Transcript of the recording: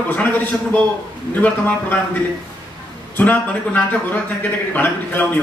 घोषणा गरिसक्नुभयो निवर्तमान प्रधानमन्त्रीले। चुनाव भनेको नाटक हो र त्यहाँ केटाकेटी भाँडाकुटी खेलाउने।